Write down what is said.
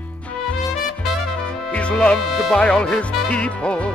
He's loved by all his people.